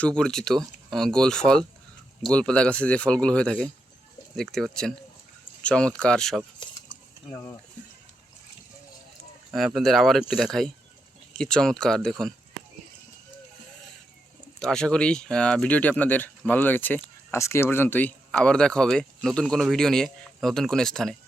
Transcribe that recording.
সুপরিচিত গোল ফল, গোলপাতা গাছে যে ফলগুলো হয়ে থাকে, দেখতে পাচ্ছেন চমৎকার সব। আমি আপনাদের আবার একটু দেখাই কি চমৎকার, দেখুন। তো আশা করি ভিডিওটি আপনাদের ভালো লেগেছে। আজকে এ পর্যন্তই, আবার দেখা হবে নতুন কোনো ভিডিও নিয়ে নতুন কোনো স্থানে।